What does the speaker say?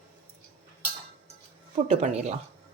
புட்டு பண்ணிடலாம்.